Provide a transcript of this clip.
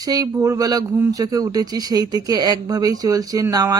সেই ভোরবেলা ঘুম চোখে উঠেছি, সেই থেকে একভাবেই চলছে। নামাজ।